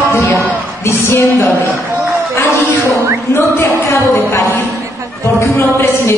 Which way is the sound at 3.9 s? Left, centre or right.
Left.